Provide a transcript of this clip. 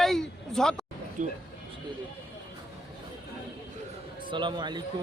এই যত আসসালামু আলাইকুম।